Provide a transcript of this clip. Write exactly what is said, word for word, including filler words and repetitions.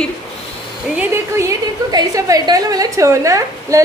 ये देखो, ये देखो, कैसा बैठा है मेरा छोना.